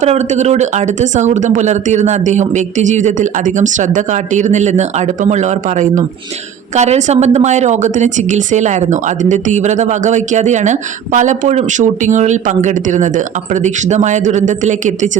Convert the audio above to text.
പ്രവർത്തകരോട് അടുത്ത സൗഹൃദം പുലർത്തിയിരുന്ന അദ്ദേഹം വ്യക്തിജീവിതത്തിൽ അധികം ശ്രദ്ധ കാട്ടിയിരുന്നില്ലെന്ന് അടുപ്പമുള്ളവർ പറയുന്നു. കരൾ സംബന്ധമായ രോഗത്തിന് ചികിത്സയിലായിരുന്നു. അതിന്റെ തീവ്രത വകവയ്ക്കാതെയാണ് പലപ്പോഴും ഷൂട്ടിങ്ങുകളിൽ പങ്കെടുത്തിരുന്നത്. അപ്രതീക്ഷിതമായ ദുരന്തത്തിലേക്ക് എത്തിച്ചത്.